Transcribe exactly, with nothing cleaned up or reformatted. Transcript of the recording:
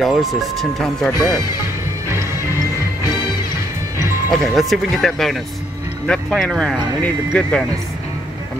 Dollars is ten times our bet. Okay, let's see if we can get that bonus. Enough playing around. We need a good bonus. I'm